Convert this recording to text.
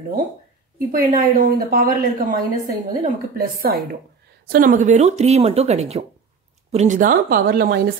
இப்போ என்ன ஆகிடும்? இந்த பவரில் இருக்க மைனஸ் சைன் வந்து நமக்கு ப்ளஸ் ஆகிடும். ஸோ நமக்கு வெறும் 3 மட்டும் கிடைக்கும். புரிஞ்சுதா? பவரில் மைனஸ்.